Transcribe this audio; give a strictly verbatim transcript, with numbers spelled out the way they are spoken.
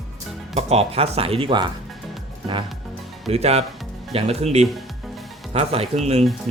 ประกอบ part ใสดีกว่า นะหรือจะอย่างละครึ่งดี part ใสครึ่งหนึ่ง